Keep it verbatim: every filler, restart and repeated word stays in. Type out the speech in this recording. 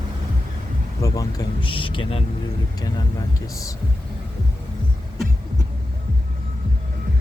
Bura bankaymış. Genel müdürlük, genel merkez.